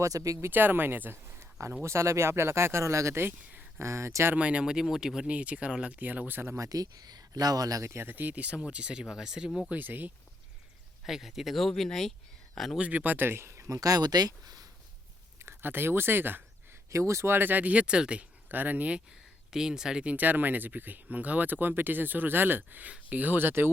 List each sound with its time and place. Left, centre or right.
0.0 s speech: right
0.4 s speech: right
3.2 s speech: right
4.4 s speech: centre
6.6 s speech: right
7.9 s speech: right; by 9.5 s centre
9.7 s speech: right
11.0 s speech: centre
12.7 s speech: centre; by 14.7 s right
15.4 s speech: right
16.9 s speech: right
17.3 s speech: right
19.5 s speech: centre
20.1 s speech: right